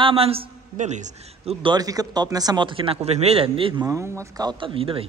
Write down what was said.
Ah, mas beleza. O Dory fica top nessa moto aqui na cor vermelha. Meu irmão, vai ficar outra vida, velho.